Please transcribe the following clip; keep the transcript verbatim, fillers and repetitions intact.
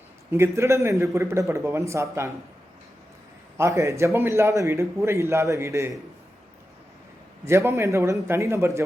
இங்கு திருடன் என்று குறிப்பிடப்படுபவன் சாத்தான். ஆக ஜெபம் இல்லாத வீடு கூரை இல்லாத வீடு. ஜெபம் என்றவுடன் தனிநபர்.